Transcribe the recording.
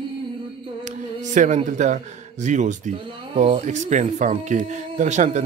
7 دلته zeros دي په expand form کې. دغه شان.